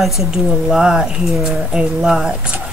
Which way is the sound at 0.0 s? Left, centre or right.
Centre.